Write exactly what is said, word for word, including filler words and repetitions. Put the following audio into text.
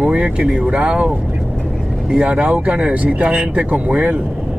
Muy equilibrado. Y Arauca necesita gente como él.